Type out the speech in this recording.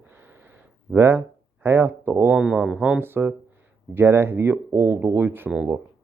Və həyatda olanların hamısı gərəkliyi olduğu üçün olur.